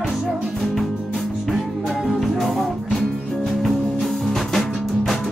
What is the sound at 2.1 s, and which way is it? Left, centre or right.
Music, centre.